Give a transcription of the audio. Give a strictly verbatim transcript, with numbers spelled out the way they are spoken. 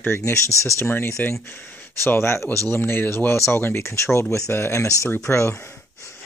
Ignition system or anything. So that was eliminated as well. It's all gonna be controlled with uh, M S three Pro.